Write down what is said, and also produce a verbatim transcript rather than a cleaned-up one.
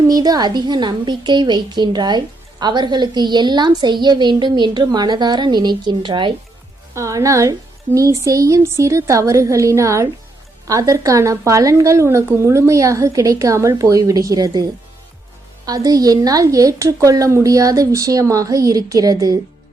மீது அதிக நம்பிக்கை வைக்கின்றாய். அவர்களுக்கு எல்லாம் செய்ய வேண்டும் என்று மனதார நினைக்கின்றாய். ஆனால் நீ செய்யும் சிறு தவறுகளினால் அதற்கான பலன்கள் உனக்கு முழுமையாக கிடைக்காமல் போய்விடுகிறது. அது என்னால் ஏற்றுக்கொள்ள முடியாத விஷயமாக இருக்கிறது.